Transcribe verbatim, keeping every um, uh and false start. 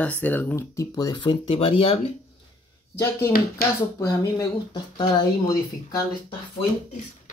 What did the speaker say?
Hacer algún tipo de fuente variable, ya que en mi caso pues a mí me gusta estar ahí modificando estas fuentes.